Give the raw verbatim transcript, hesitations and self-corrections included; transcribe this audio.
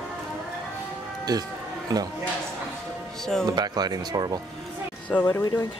If, no. So the backlighting is horrible. So what are we doing?